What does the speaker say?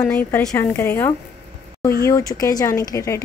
नहीं परेशान करेगा। तो ये हो चुके हैं जाने के लिए रेडी।